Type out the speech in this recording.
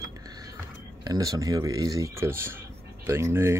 And this one here will be easy because being new.